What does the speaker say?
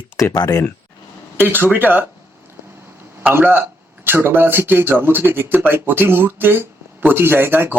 দেখতে পারেন। এই ছবিটা আমরা ছোটবেলা থেকে, জন্ম থেকে দেখতে পাই প্রতি মুহূর্তে, প্রতি জায়গায়।